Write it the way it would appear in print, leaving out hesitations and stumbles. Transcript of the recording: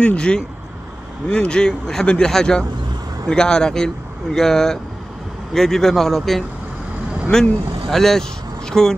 نجي ونحب ندير حاجة نلقى عراقيل ونلقى بيبان مغلوقين. من علاش؟ شكون؟